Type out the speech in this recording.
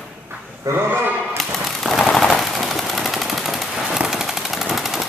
Go, go, go!